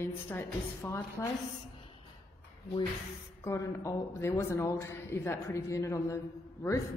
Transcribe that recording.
Reinstate this fireplace. We've got there was an old evaporative unit on the roof.